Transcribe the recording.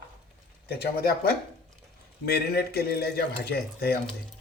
त्याच्यामध्ये आपण मेरिनेट केलेल्या ज्या भाज्या आहेत दह्यामध्ये.